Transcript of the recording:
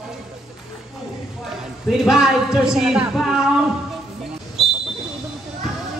25, jersey foul.